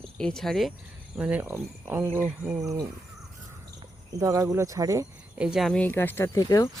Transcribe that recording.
এ ছাড়ে, মানে অঙ্গ ডগাগুলো ছাড়ে। এই যে আমি এই গাছটার থেকেও।